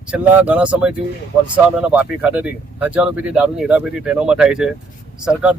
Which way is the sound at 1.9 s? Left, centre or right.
Centre.